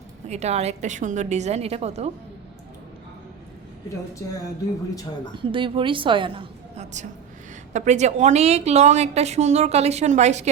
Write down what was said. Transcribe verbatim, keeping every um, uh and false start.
এটা আর একটা সুন্দর ডিজাইন, এটা কত? এটা হচ্ছে দুই ভরি ছয় আনা। দুই ভরি ছয় আনা। আচ্ছা, তারপরে যে অনেক লং একটা সুন্দর কালেকশন বাইশ।